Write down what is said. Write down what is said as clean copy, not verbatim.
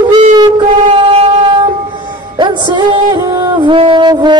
You come and sit over.